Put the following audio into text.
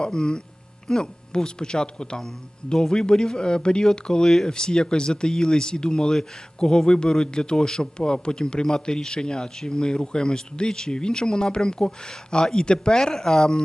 Ну, був спочатку там до виборів період, коли всі якось затаїлись і думали, кого виберуть для того, щоб потім приймати рішення, чи ми рухаємось туди, чи в іншому напрямку. І тепер.